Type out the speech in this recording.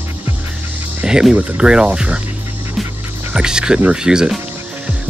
And hit me with a great offer. I just couldn't refuse it.